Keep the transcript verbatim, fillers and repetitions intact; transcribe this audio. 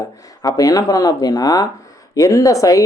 அப்போ என்ன பண்ணணும் அப்படின்னா, எந்த சைடு.